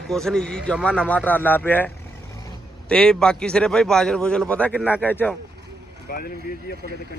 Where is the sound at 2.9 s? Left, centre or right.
Centre.